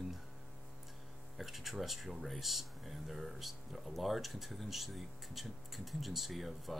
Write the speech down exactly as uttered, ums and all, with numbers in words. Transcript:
Extraterrestrial race, and there's a large contingency, contingency of uh,